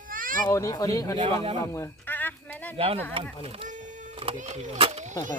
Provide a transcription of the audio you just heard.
เอานี้ลองมือ อ่ะแม่นั่น ยาวหนุ่ม เอานี่เด็กที่